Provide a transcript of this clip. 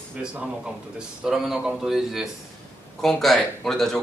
ベースの浜岡本です。ドラムの岡本零士です。今回俺たち。